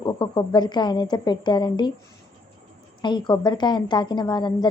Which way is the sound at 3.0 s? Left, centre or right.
Centre.